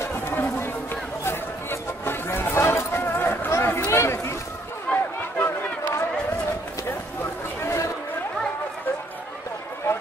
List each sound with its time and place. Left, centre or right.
0.0 s run: left
1.2 s a sound: left
4.9 s run: centre
5.4 s run: left
7.6 s chatter: left